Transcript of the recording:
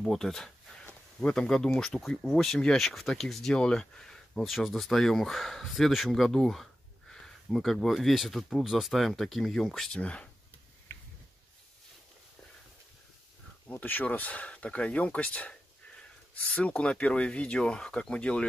Работает. В этом году мы штук 8 ящиков таких сделали. Вот сейчас достаем их. В следующем году мы как бы весь этот пруд заставим такими емкостями. Вот еще раз такая емкость. Ссылку на первое видео, как мы делали.